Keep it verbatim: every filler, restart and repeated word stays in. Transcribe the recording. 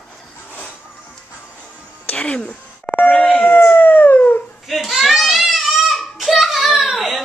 Get him. Great. Good job.